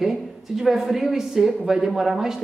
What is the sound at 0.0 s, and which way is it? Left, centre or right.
A woman's voice, centre.